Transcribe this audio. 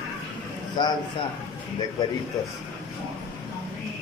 Salsa de cueritos.